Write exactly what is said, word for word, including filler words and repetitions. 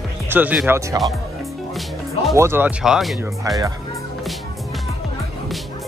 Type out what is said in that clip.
这是一条桥，我走到桥上给你们拍一下。